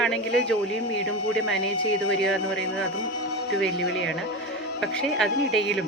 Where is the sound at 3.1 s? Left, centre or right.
Left.